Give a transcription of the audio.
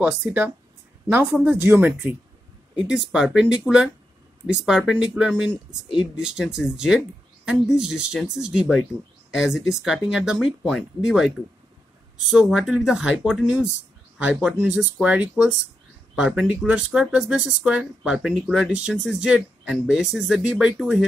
Cos theta. Now from the geometry, it is perpendicular. This perpendicular means its distance is z and this distance is d by 2, as it is cutting at the midpoint d by 2. So what will be the hypotenuse? Hypotenuse square equals perpendicular square plus base square. Perpendicular distance is z and base is the d by 2 here.